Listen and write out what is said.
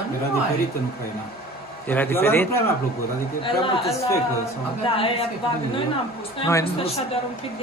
Era diferit în Ucraina. Era diferit? Nu prea mi-a plăcut, adică prea multă sfeclă. Sau... Da, aia bagă. Noi n-am pus, noi am pus așa doar un pic.